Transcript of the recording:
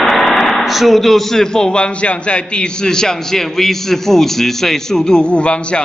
速度是负方向，在第四象限，v 是负值，所以速度负方向。